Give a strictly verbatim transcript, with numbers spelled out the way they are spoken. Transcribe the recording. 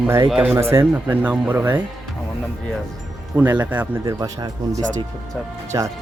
ভাই, কেমন আছেন? আপনার নাম বড় ভাই? আমার নাম রিয়াজ। কোন এলাকায় আপনাদের বাসা, কোন ডিস্ট্রিক্ট? চাঁদ।